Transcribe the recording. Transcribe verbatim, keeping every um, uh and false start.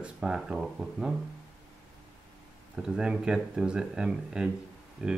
Párt alkotnak. Tehát az em kettő az em egy.